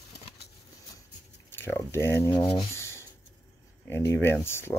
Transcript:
Cal Daniels. Andy Van